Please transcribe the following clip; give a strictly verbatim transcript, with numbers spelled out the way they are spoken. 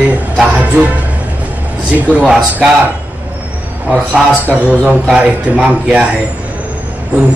तहज्जुद, ज़िक्र व अज़कार और ख़ास कर रोज़ों का अहतमाम किया है। उन।